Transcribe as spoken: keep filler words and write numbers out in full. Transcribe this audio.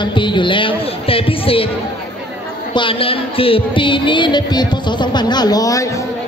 ำปีอยู่แล้ว แต่พิเศษ กว่านั้นคือปีนี้ในปีพศสองพันห้าร้อย